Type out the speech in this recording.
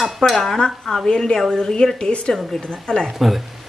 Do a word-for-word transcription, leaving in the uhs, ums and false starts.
അപ്പോഴാണ് അവിയലിന്റെ ആ ഒരു റിയൽ ടേസ്റ്റ് നമുക്ക് കിട്ടുന്നത് അല്ലേ? അതെ.